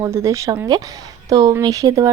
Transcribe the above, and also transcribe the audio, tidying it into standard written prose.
বন্ধুদের সঙ্গে। তো মিশিয়ে দেওয়ার।